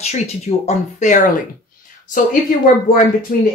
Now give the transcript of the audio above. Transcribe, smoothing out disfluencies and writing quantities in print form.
Treated you unfairly. So if you were born between the